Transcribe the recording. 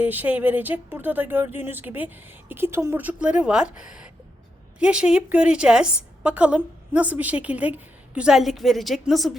Şey verecek. Burada da gördüğünüz gibi iki tomurcukları var. Yaşayıp göreceğiz. Bakalım nasıl bir şekilde güzellik verecek, nasıl.